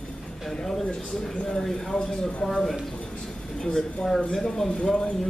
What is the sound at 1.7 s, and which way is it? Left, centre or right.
A man's voice, centre.